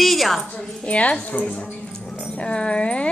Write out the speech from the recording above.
Yes. All right.